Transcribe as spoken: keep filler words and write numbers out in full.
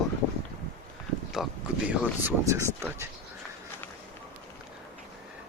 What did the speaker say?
Так, куди його від сонця стать?